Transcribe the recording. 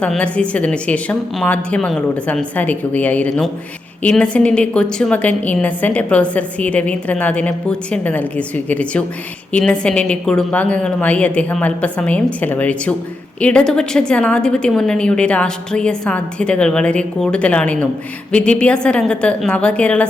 സന്ദർശിച്ചതിനു ശേഷം മാധ്യമങ്ങളോട് സംസാരിക്കുകയായിരുന്നു. ഇന്നസെന്റിന്റെ കൊച്ചുമകൻ Innocent professor C രവീന്ദ്രനാഥിന് പൂച്ചെണ്ട് നൽകി സ്വീകരിച്ചു. ഇന്നസെന്റിന്റെ കുടുംബാംഗങ്ങളുമായി അദ്ദേഹം അല്പസമയം ചെലവഴിച്ചു. ഇടതുപക്ഷ ജനാധിപത്യ മുന്നണിയുടെ രാഷ്ട്രീയ സാധ്യതകൾ വളരെ കൂടുതലാണെന്നും വിദ്യാഭ്യാസ രംഗത്ത് നവകേരള